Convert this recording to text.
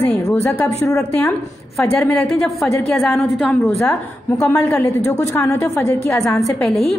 रोज़ा कब शुरू रखते हैं हम? फजर में रखते हैं। जब फजर की अजान होती है तो हम रोज़ा मुकम्मल कर लेते हैं। जो कुछ खाना होता है फजर की अजान से पहले ही।